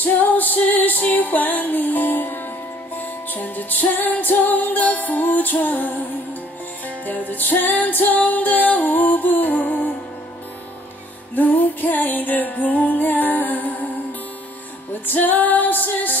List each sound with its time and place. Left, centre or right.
0.0 s music: left
7.1 s music: left
11.3 s music: left
15.0 s music: left